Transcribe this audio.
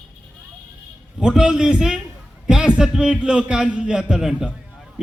ఫోటోలు తీసి క్యాస్ట్ సర్టిఫికేట్లు క్యాన్సిల్ చేస్తాడంట.